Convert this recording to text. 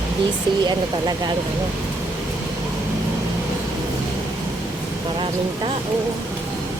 Busy, ano talaga ang ano. Maraming tao.